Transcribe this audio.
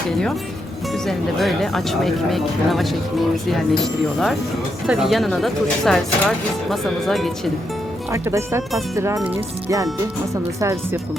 Geliyor. Üzerinde böyle açma ekmek, lavaş ekmeğimizi yerleştiriyorlar. Tabii yanına da turşu servisi var. Biz masamıza geçelim. Arkadaşlar, pastramimiz geldi. Masamıza servis yapıldı.